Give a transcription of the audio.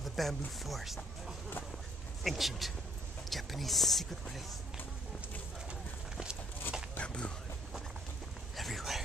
The bamboo forest. Ancient Japanese secret place. Bamboo everywhere.